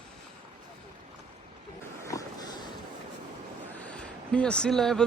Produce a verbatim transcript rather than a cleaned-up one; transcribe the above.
Near sea level.